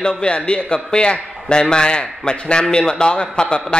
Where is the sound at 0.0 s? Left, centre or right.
Left.